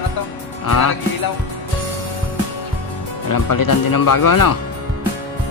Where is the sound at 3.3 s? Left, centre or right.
Left.